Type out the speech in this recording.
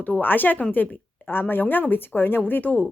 아시아 경제에 아마 영향을 미칠 거예요. 왜냐면 우리도.